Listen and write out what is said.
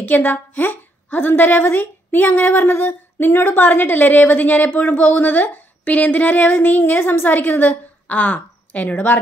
എനിക്കെന്താ? അതെന്താ രേവതി നീ അങ്ങനെ പറഞ്ഞത്? നിന്നോട് പറഞ്ഞിട്ടല്ലേ രേവതി ഞാൻ എപ്പോഴും പോകുന്നത്? പിന്നെ എന്തിനാ രേവതി നീ ഇങ്ങനെ സംസാരിക്കുന്നത്? ആ, എന്നോട്.